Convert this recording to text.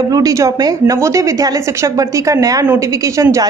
Job में नवोदय विद्यालय शिक्षक भर्ती का नया नोटिफिकेशन जारी।